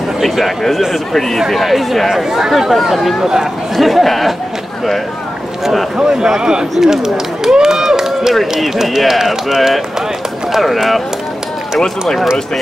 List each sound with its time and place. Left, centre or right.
0.7 s speech: centre
2.0 s speech: centre
5.9 s a man's voice: right
8.8 s speech: centre